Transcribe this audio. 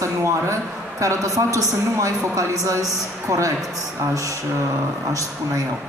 Nu are, care te face să nu mai focalizezi corect, aș spune eu.